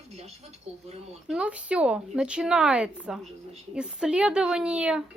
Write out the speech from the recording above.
Для швидкого ремонту. Ну все, начинается исследование.